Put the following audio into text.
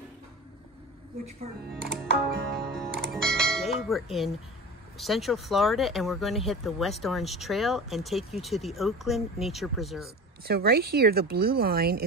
Which part? Today we're in Central Florida and we're going to hit the West Orange Trail and take you to the Oakland Nature Preserve. So right here, the blue line